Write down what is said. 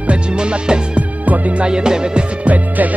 Pređimo na test. Godina je 95, 9.